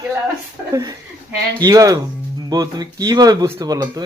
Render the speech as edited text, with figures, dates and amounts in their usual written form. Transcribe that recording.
কীভাবে তুমি কীভাবে বুঝতে পারলা তুমি?